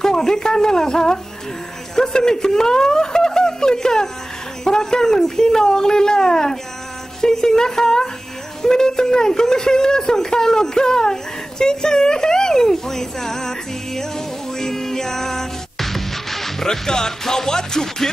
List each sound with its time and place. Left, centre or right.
0.0 s speech: centre
12.7 s music: centre
16.6 s speech: centre